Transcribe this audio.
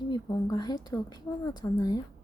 뭔가 해도 피곤하잖아요.